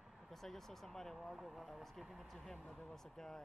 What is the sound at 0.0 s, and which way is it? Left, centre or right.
Speech, centre.